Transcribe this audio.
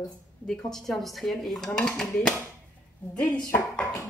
des quantités industrielles et vraiment il est délicieux.